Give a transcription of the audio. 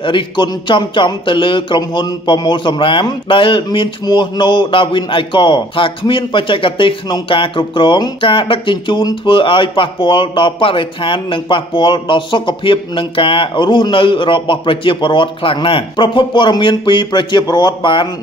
រិះគន់ចំៗទៅលើក្រុមហ៊ុនប្រមូលសំរាមដែលមានឈ្មោះ No Darwin Icor ថាគ្មានបច្ចេកទេសក្នុងការគ្រប់គ្រងការដឹកជញ្ជូនធ្វើឲ្យប៉ះពាល់ដល់បរិស្ថាននិងប៉ះពាល់ដល់សុខភាពនិងការរស់នៅរបស់ប្រជាពលរដ្ឋខ្លាំងណាស់។ ប្រភពព័ត៌មានពីប្រជាពលរដ្ឋបាន